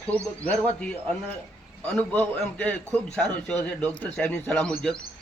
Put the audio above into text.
ખૂબ ગર્વથી અને અનુભવ એમ કે ખૂબ સારો થયો છે ડૉક્ટર સાહેબની સલાહ મુજબ.